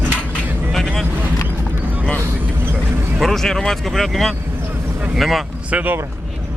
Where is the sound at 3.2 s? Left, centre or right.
Centre.